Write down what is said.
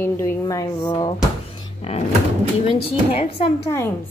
In doing my work, and even she helps sometimes.